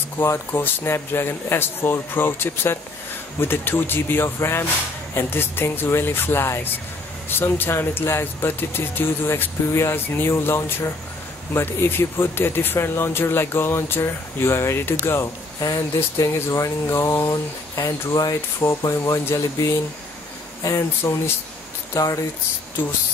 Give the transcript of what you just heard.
Quad-core Snapdragon S4 Pro chipset with the 2 GB of RAM, and this thing really flies. Sometimes it lags, but it is due to Xperia's new launcher. But if you put a different launcher like GoLauncher, you are ready to go. And this thing is running on Android 4.1 Jelly Bean, and Sony started to